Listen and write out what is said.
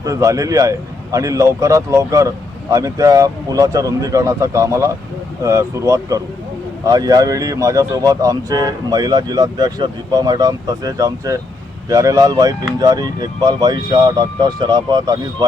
झालेली आहे आणि लवकरात लवकर आम्ही त्या पुलाच्या रुंदीकरणाच्या कामाला सुरुवात करू. आज यावेळी माझ्यासोबत आमचे महिला जिल्हाध्यक्ष दीपा मॅडम, तसेच आमचे प्यारेलाल भाई पिंजारी, इकबाल भाई शाह, डॉक्टर शराफत, अनिस भाई.